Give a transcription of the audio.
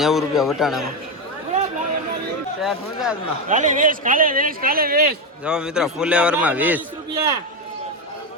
90 રૂપિયા વટાણામાં. શેઠ, શું છે આજમાં? ખાલી 20, ખાલી 20, ખાલી 20. જો મિત્રો, ફુલેવરમાં 20. રૂપિયા.